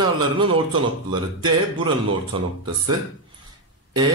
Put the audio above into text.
Kenarlarının orta noktaları. D buranın orta noktası. E